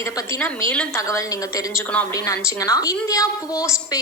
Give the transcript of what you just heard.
இதை பத்தின மேலும் தகவல் நீங்க தெரிஞ்சுக்கணும் அப்படின்னு நினைச்சீங்கன்னா இந்தியா போஸ்ட்.